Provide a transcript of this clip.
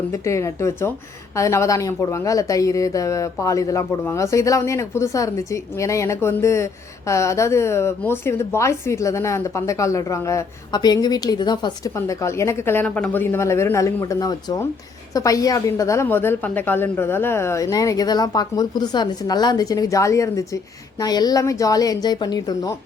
வந்துட்டு நட்டு வச்சோம். அது நவதானியம் போடுவாங்க, அதில் தயிர், பால் இதெல்லாம் போடுவாங்க. ஸோ இதெல்லாம் வந்து எனக்கு புதுசாக இருந்துச்சு. ஏன்னா எனக்கு வந்து அதாவது மோஸ்ட்லி வந்து பாய்ஸ் வீட்டில் தானே அந்த பந்தக்கால் நடுறாங்க. அப்போ எங்கள் வீட்டில் இதுதான் ஃபஸ்ட்டு பந்தக்கால். எனக்கு கல்யாணம் பண்ணும்போது இந்த மாதிரி வெறும் நலுங்கு மட்டும்தான் வச்சோம். ஸோ பையன் அப்படின்றதால முதல் பந்தக்காலுன்றதால எனக்கு இதெல்லாம் பார்க்கும்போது புதுசாக இருந்துச்சு, நல்லா இருந்துச்சு, எனக்கு ஜாலியாக இருந்துச்சு. நான் எல்லாமே ஜாலியாக என்ஜாய் பண்ணிட்டு இருந்தோம்.